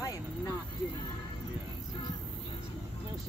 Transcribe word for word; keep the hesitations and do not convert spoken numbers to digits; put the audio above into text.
I am not doing that. Yeah, six foot, that's not. Close.